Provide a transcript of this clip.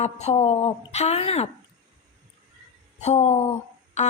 พอภาพ พอ